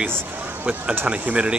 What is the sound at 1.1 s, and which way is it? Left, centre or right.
Speech, centre.